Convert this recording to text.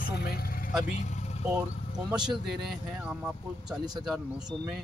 में अभी, और कॉमर्शियल दे रहे हैं हम आपको 40,900 में।